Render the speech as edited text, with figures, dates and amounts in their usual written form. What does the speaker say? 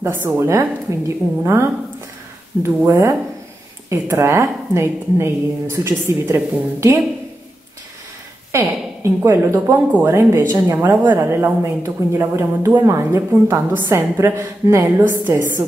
Da sole, quindi 1, 2 e 3 nei successivi 3 punti, e in quello dopo ancora invece andiamo a lavorare l'aumento, quindi lavoriamo 2 maglie puntando sempre nello stesso